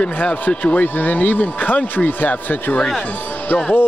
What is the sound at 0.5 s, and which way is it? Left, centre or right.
Speech, left.